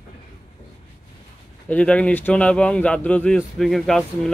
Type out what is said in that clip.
এই যে দেখেন স্টোন এবং জারদোজি স্প্রিংয়ের কাজ।